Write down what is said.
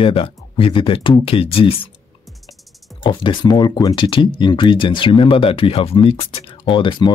Together with the 2 kgs of the small quantity ingredients. Remember that we have mixed all the small